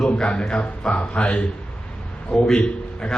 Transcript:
ร่วมกันนะครับฝ่าภัย โควิดนะครับ